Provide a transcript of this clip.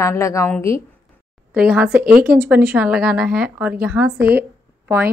लगाऊंगी। तो यहाँ से 1 इंच पर निशान लगाना है और यहाँ से